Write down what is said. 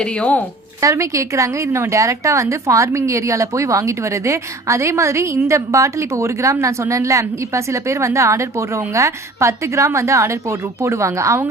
தெரியும். எல்லாருமே கேட்குறாங்க, இது நம்ம டேரெக்டாக வந்து ஃபார்மிங் ஏரியாவில் போய் வாங்கிட்டு வர்றது. அதே மாதிரி இந்த பாட்டில் இப்போ 1 கிராம் நான் சொன்னேன்ல, இப்போ சில பேர் வந்து ஆர்டர் போடுறவங்க 10 கிராம் வந்து ஆர்டர் போடுவாங்க. அவங்க.